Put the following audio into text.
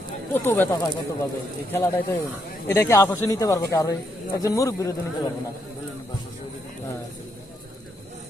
কত ব্যথা হয়, কত ভাবে এই খেলাটাই তো এমন। এটা কি আপোষে নিতে পারবো কারো? একজন মুরব্বীর তো নিতে পারবো না। হ্যাঁ।